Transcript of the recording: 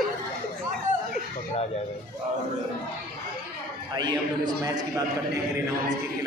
पकड़ा जाएगा। और आइए हम लोग इस मैच की बात करते हैं। ग्रेनहाउंड्स के।